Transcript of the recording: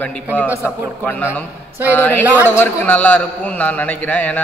கண்டிப்பாக சப்போர்ட் பண்ணணும். So, இதோட எங்களோட ஒர்க் நல்லா இருக்கும்னு நான் நினைக்கிறேன். ஏன்னா